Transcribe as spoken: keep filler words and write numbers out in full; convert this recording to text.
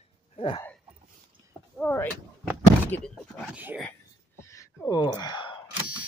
Uh, all right, let's get in the truck here. Oh.